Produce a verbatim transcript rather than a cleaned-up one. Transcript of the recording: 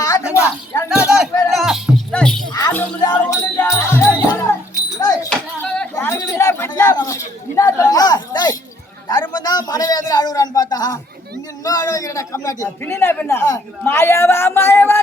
ஆட்டமா. தர்மம் தான் மனவேதனை அழுகுறான்னு பார்த்தா இன்னும் இன்னும் அழ வைக்கிறடா கம்நாட்டி. பின்ன பின்ன மாயாவா மாயாவா.